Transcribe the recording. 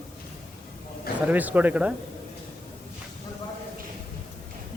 Service కూడా ఇక్కడ.